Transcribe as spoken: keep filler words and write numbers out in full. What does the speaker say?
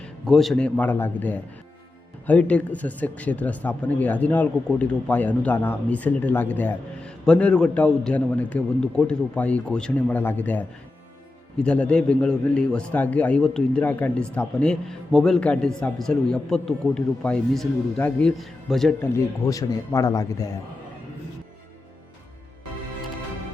ಘೋಷಣೆ ಮಾಡಲಾಗಿದೆ. ಹೈಟೆಕ್ ಸಸ್ಯಕ್ಷೇತ್ರ ಸ್ಥಾಪನೆಗೆ ಹದಿನಾಲ್ಕು ಕೋಟಿ ರೂಪಾಯಿ ಅನುದಾನ ಮೀಸಲಿಡಲಾಗಿದೆ. ಬನ್ನೇರುಘಟ್ಟ ಉದ್ಯಾನವನಕ್ಕೆ ಒಂದು ಕೋಟಿ ರೂಪಾಯಿ ಘೋಷಣೆ ಮಾಡಲಾಗಿದೆ. ಇದಲ್ಲದೆ ಬೆಂಗಳೂರಿನಲ್ಲಿ ಹೊಸದಾಗಿ ಐವತ್ತು ಇಂದಿರಾ ಕ್ಯಾಂಟೀನ್ ಸ್ಥಾಪನೆ, ಮೊಬೈಲ್ ಕ್ಯಾಂಟೀನ್ ಸ್ಥಾಪಿಸಲು ಎಪ್ಪತ್ತು ಕೋಟಿ ರೂಪಾಯಿ ಮೀಸಲಿಡುವುದಾಗಿ ಬಜೆಟ್ನಲ್ಲಿ ಘೋಷಣೆ ಮಾಡಲಾಗಿದೆ.